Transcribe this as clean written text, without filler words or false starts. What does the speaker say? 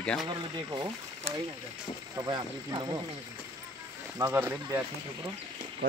नगरले दिएको हो? तपाईँ आफूले किन्नुभयो? नगरले पनि दिएको थियो त्यो कुरो।